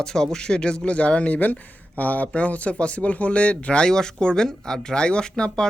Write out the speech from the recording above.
আছে। অবশ্যই ড্রেসগুলো যারা নেবেন আপনারা হচ্ছে পসিবল হলে ড্রাই ওয়াশ করবেন, আর ড্রাই ওয়াশ না পারলে।